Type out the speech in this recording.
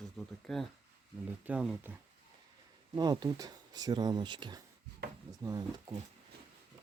Ось таке, не дотягнуте. Ну а тут всі рамочки. Не знаю, таку.